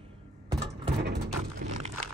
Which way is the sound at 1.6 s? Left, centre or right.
Right.